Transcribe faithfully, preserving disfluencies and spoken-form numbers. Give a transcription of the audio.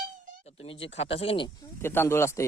तर तुम्ही जे खाता असेल की नाही ते तांदूळ असते.